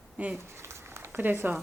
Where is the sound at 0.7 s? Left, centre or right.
Right.